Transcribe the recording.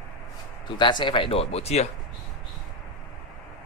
Chúng ta sẽ phải đổi bộ chia.